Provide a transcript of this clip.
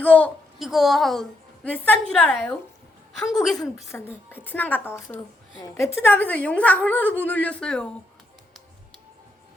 이거 왜 싼 줄 알아요? 한국에서는 비싼데 베트남 갔다 왔어요. 네. 베트남에서 영상 하나도 못 올렸어요.